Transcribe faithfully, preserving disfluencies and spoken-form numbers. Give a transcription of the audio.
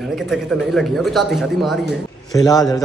कित्थे कित्थे नहीं लग्गियां, कोई झाती शाती मारिए। फिलहाल।